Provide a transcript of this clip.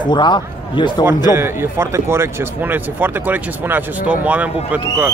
Fura este un job. E foarte corect ce spuneți, e foarte corect ce spune acest om, oameni buni, pentru că